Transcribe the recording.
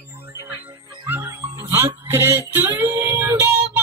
Vakratunda.